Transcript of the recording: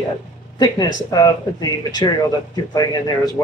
thickness of the material that you're putting in there as well.